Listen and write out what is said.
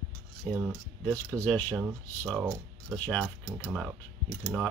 in this position so the shaft can come out. You cannot